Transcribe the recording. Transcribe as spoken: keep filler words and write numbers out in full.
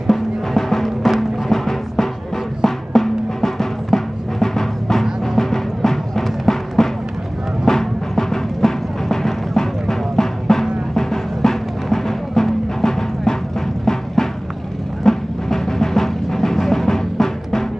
(no speech)